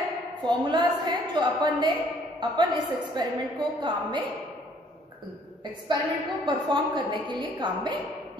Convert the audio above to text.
Formulas हैं जो अपन इस एक्सपेरिमेंट को परफॉर्म करने के लिए काम में।